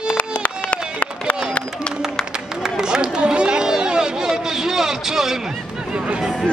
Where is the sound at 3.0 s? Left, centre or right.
Right.